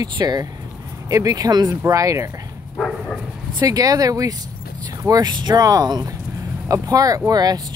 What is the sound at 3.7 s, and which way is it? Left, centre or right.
Speech, right.